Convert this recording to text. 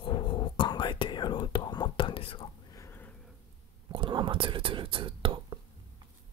方法を考えてやろうとは思ったんですが、このままずるずるずっと。